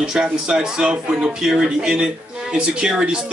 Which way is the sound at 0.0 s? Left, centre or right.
Centre.